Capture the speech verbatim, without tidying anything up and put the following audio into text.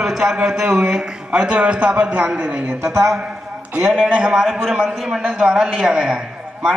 विचार करते हुए अर्थव्यवस्था पर ध्यान दे रही है तथा यह निर्णय हमारे पूरे मंत्रिमंडल द्वारा लिया गया है।